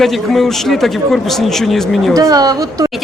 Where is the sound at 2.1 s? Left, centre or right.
Right.